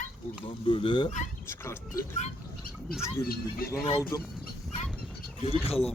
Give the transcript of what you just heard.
Buradan böyle çıkarttık. Uç bölümünü buradan aldım. Geri kalan